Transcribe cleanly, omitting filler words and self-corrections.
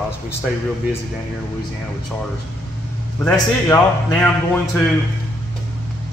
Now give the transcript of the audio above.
We stay real busy down here in Louisiana with charters. But that's it, y'all. Now I'm going to